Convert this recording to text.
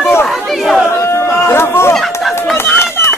برافو.